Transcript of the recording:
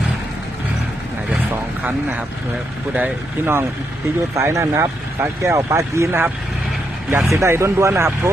น่าจะสองคันนะครับผู้ใดพี่น้องที่อยู่สายนั่นนะครับสายแก้วปลาจีนนะครับ อยากสิได้ด่วนๆนะครับโทร